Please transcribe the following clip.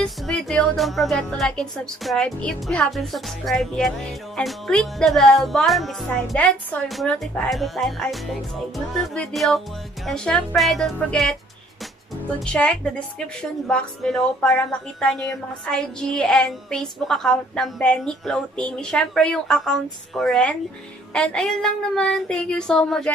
This video, don't forget to like and subscribe if you haven't subscribed yet, and click the bell button beside that so you will notify every time I post a YouTube video. And syempre, don't forget to check the description box below para makita nyo yung mga IG and Facebook account ng Benny Clothing. Syempre, yung accounts ko rin. And ayun lang naman. Thank you so much.